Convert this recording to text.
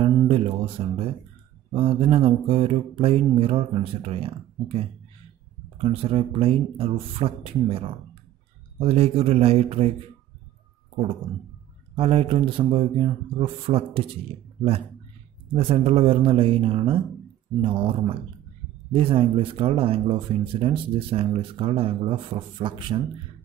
രണ്ട് ലോസ് ഉണ്ട്. അപ്പോൾ അതിനെ നമുക്ക് ഒരു plain mirror consider ചെയ്യാം. Okay, consider a plane reflecting mirror. അതിലേക്കൊരു ലൈറ്റ് റേ കൊടുക്കുന്നു. ആ ലൈറ്റ് എന്ത് സംഭവിക്കും? റിഫ്ലക്റ്റ് ചെയ്യും, അല്ലേ? ഇതിന്റെ സെൻറ്ററിൽ വരുന്ന ലൈനാണ് normal. This angle is called angle of incidence. This angle is called angle of reflection.